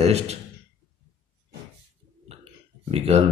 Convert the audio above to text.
विकल्प।